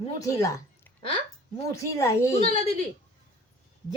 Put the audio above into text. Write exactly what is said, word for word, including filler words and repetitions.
मोठीला. हा? मोठीला ही. कुणाला दिली?